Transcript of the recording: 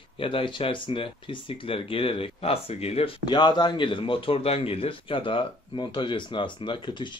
ya da içerisine pislikler gelerek nasıl gelir? Yağdan gelir, motordan gelir ya da montaj esnasında kötü.